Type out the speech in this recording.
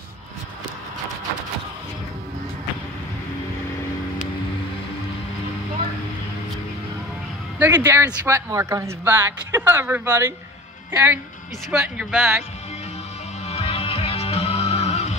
Look at Darren's sweat mark on his back, everybody. Darren, you're sweating your back.